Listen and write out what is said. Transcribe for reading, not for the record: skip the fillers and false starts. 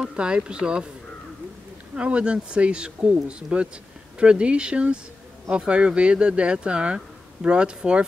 Types of, I wouldn't say schools, but traditions of Ayurveda that are brought forth.